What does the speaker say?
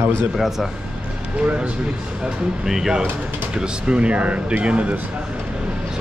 How is it, Bratza? Let me get a spoon here and dig into this.